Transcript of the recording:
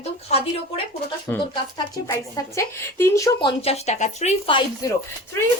একদম খাদির ওপরে পুরোটা সুতোর কাজ থাকছে। প্রাইস থাকছে 350 টাকা, 350, 3।